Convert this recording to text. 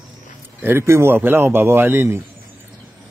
Ẹ rí i pé mo wà pẹ̀lú àwọn bàbá wa lénìí.